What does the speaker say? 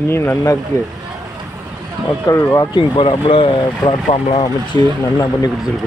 நல்லா இருக்குது. மக்கள் வாக்கிங் போகிறாப்புல பிளாட்ஃபார்ம்லாம் அமைச்சு நல்லா பண்ணி கொடுத்துருக்கு.